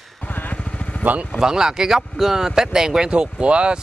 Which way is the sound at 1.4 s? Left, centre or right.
Centre.